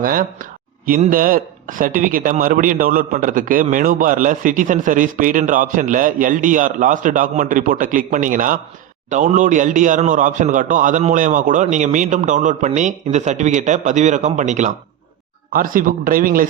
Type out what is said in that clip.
இந்த சர்டிஃபிகேட்டை மறுபடியும் டவுன்லோட் பண்ணுறதுக்கு மெனு பாரில் சிட்டிசன் சர்வீஸ் பெய்டுன்ற ஆப்ஷனில் LDR last document ரிப்போர்ட்டை கிளிக் பண்ணிங்கன்னா டவுன்லோட் எல்டிஆர்னு ஒரு ஆப்ஷன் காட்டும். அதன் மூலயமா கூட நீங்கள் மீண்டும் டவுன்லோட் பண்ணி இந்த சர்டிஃபிகேட்டை பதிவிறக்கம் பண்ணிக்கலாம். RC book, driving.